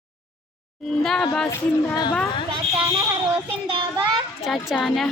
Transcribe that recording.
സിന്ദാബാദ് സിന്ദാബാദ്. ചാച്ചാ Nehru സിന്ദാബാദ്. ചാച്ചാ.